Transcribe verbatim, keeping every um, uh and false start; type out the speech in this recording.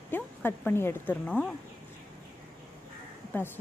Cut பண்ணி எடுத்துடணும். இப்போ.